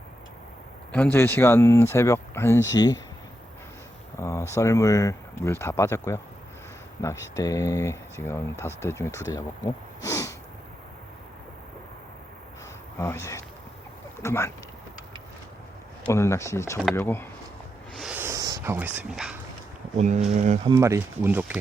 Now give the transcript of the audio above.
현재 시간 새벽 1시. 썰물 물 다 빠졌고요. 낚싯대 지금 5대 중에 2대 잡았고, 이제 그만 오늘 낚시 쳐보려고 하고 있습니다. 오늘 한 마리 운 좋게.